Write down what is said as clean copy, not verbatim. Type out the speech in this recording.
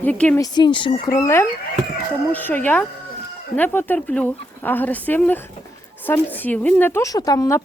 Якимось іншим кролем, тому що я не потерплю агресивних самців. Він не то, що там.